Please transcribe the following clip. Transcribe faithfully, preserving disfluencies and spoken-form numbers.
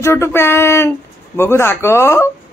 छोटू pant बघू, दाखव.